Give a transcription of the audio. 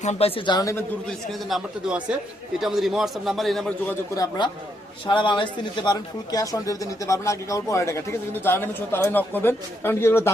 থান পাইছে। যারা নেবেন দ্রুত স্ক্রিনে যে নাম্বারটা দেওয়া আছে, এটা আমাদের imo WhatsApp number, এই নাম্বারে যোগাযোগ করে আপনারা সারা বাংলাদেশ থেকে নিতে পারেন, full cash on delivery নিতে পারবেন, আগে কাপড় পরে টাকা, ঠিক আছে? কিন্তু যারা নেবেন শুধু তারাই নক করবেন, কারণ কি এগুলো দাম।